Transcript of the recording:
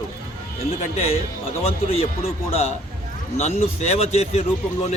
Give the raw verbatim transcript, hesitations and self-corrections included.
ఎందుకంటే భగవంతుడు ఎప్పుడూ కూడా నన్ను సేవ చేసే రూపంలోనే.